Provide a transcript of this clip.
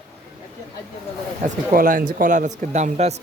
আজকে কলা আনছে, কলার আজকে দামটা।